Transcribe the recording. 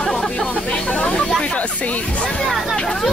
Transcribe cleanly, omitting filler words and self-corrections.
We got seats.